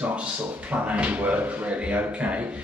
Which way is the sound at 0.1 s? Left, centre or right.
Right.